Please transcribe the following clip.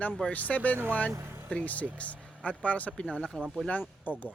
Number 7136. At para sa pinanganak naman po ng August.